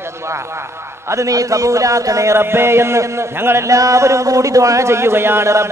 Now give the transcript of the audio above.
അത് നീ കബൂലാക്കണേ റബ്ബേ എന്ന് ഞങ്ങളെല്ലാവരും കൂടി ദുആ ചെയ്യുകയാണ്.